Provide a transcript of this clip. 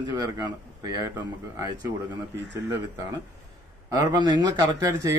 പേർക്കാണ് ഫ്രീ ആയിട്ട് നമുക്ക് അയച്ചു കൊടുക്കുന്ന പീച്ചിലിന്റെ വിത്താണ്. അതോടൊപ്പം നിങ്ങൾ കറക്റ്റായിട്ട്.